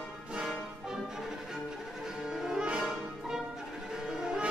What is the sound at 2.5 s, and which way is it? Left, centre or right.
Music, centre.